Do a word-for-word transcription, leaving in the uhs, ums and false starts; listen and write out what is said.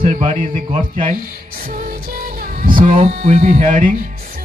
Bari is the God's child. So we'll be hearing.